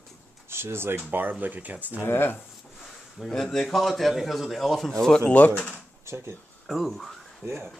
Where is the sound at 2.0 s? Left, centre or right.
Left.